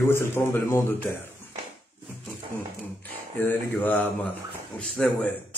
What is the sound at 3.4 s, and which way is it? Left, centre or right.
Speech, left.